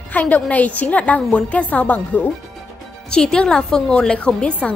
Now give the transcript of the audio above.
Hành động này chính là đang muốn kết giao bằng hữu. Chỉ tiếc là Phương Ngôn lại không biết rằng.